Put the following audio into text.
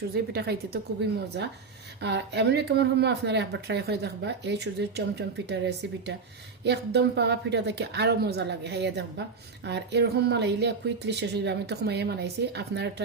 সুজির পিঠা খাইতে তো খুবই মজা। আর আমেরিকা সময় আপনারা একবার ট্রাই করে দেখবা এই সুজির চমচম পিঠার রেসিপিটা, একদম পাওয়া পিঠা থেকে আরও মজা লাগে, খাইয়া দেখবা। আর এরকম বানাইলে কুইকলি শেষ হয়ে যাবে। আমি তো কমাইয়া বানাইছি, আপনারা।